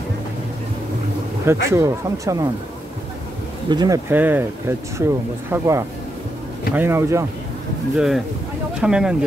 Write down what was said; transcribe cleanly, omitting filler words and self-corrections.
배추 3,000원. 요즘에 배, 배추, 뭐 사과 많이 나오죠. 이제 참외는 이제.